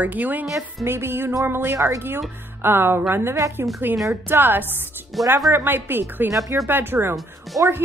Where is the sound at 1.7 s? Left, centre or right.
Right.